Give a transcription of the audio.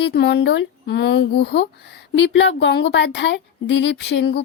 Mondal, Mou Guha, Biplab Gangopadhyay, Dilip Sengupta.